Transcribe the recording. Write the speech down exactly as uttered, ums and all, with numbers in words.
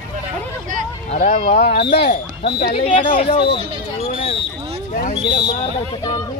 अरे वाह, हमें हम पहले ही खड़े हो जाओ। ये तो मार।